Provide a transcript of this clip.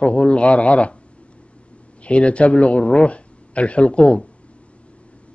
الغرغرة، حين تبلغ الروح الحلقوم.